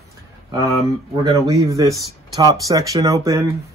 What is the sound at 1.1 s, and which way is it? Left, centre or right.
Speech, centre.